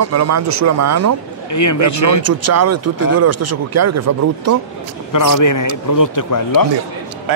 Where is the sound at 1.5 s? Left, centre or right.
Left.